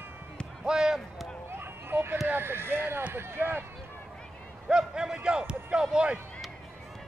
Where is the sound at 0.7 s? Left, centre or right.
Centre.